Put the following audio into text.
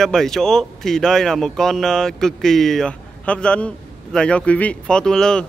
7 chỗ thì đây là một con cực kỳ hấp dẫn dành cho quý vị, Fortuner.